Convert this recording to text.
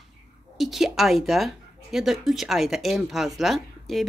2 ayda ya da 3 ayda en fazla.